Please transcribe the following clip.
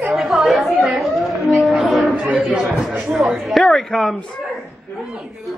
Here he comes.